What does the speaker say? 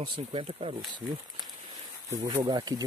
Uns 50 caroços, viu? Eu vou jogar aqui de